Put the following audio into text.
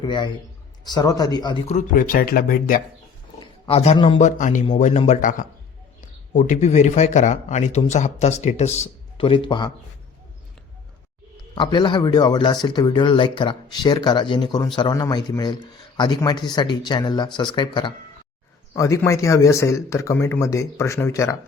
आहे. सर्वात आधी अधिकृत वेबसाईटला भेट द्या. आधार नंबर आणि मोबाईल नंबर टाका. OTP verify करा आणि तुमचा हप्ता स्टेटस त्वरित पहा. आपल्याला हा व्हिडिओ आवडला असेल तर व्हिडिओला लाईक करा, शेअर करा, जेणेकरून सर्वांना माहिती मिळेल. अधिक माहितीसाठी चॅनलला सबस्क्राईब करा. अधिक माहिती हवी असेल तर कमेंटमध्ये प्रश्न विचारा.